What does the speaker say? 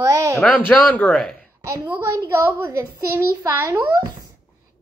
And I'm John Gray. And we're going to go over the semifinals.